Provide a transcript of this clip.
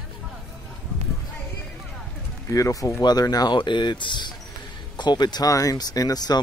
Beautiful weather now. It's COVID times in the summer.